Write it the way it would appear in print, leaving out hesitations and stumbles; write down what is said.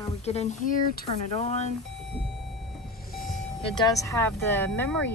We get in here, turn it on. It does have the memory.